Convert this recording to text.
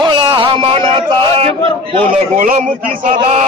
हा मानाचा, गोल गोळ मुखी सदा.